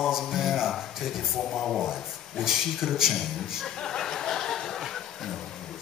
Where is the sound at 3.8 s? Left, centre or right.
Centre.